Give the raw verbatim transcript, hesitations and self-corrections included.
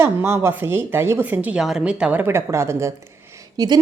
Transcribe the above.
அமாவாசையை தயவு செஞ்சு யாருமே தவறவிடக்கூடாதுங்க. இது.